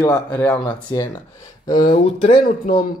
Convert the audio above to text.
Bila realna cijena. U trenutnom